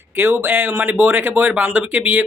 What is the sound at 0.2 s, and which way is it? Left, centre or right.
Speech, right.